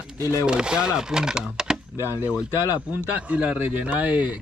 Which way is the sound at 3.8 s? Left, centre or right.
Right.